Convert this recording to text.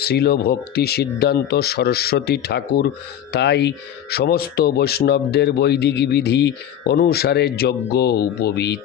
শ্রীল ভক্তি সিদ্ধান্ত সরস্বতী ঠাকুর তাই সমস্ত বৈষ্ণবদের বৈদিক বিধি অনুসারে যজ্ঞ উপবীত।